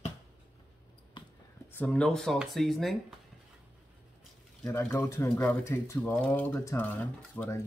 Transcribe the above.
Some no salt seasoning that I go to and gravitate to all the time. It's what I